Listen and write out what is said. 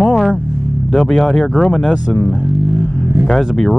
More, they'll be out here grooming this, and guys will be